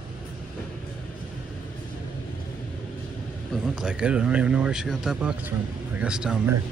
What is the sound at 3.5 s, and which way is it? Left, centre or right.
Speech, centre.